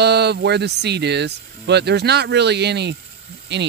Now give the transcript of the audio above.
Where the seat is, but there's not really any